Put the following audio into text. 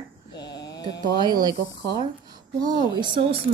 The toy Lego car. Wow, it's so small.